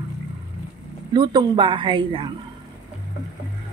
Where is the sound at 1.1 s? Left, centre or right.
Centre.